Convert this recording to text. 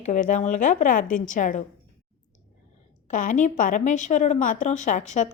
విధములుగా ప్రార్థించాడు. కానీ పరమేశ్వరుడు మాత్రం సాక్షాత్.